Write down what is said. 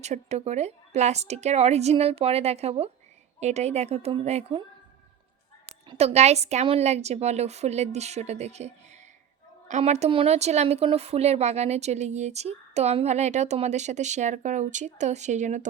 ছোট্ট করে প্লাস্টিকের, অরিজিনাল পরে দেখাবো, এটাই দেখো তোমরা এখন। তো গাইস কেমন লাগছে বলো ফুলের দৃশ্যটা দেখে? আমার তো মনে হচ্ছিল আমি কোনো ফুলের বাগানে চলে গিয়েছি। তো আমি ভাবলাম এটাও তোমাদের সাথে শেয়ার করা উচিত, তো সেই জন্য।